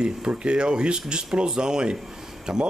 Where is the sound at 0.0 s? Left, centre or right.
Right.